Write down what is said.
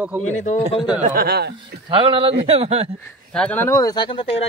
ये नहीं दो खबर। ठाकना लग गया। ठाकना ना हो सकता तेरा।